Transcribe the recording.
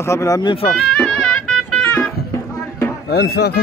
بن عمي انفخ انفخ.